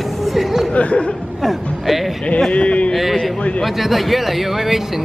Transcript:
哎，不行不行，我觉得越来越危险。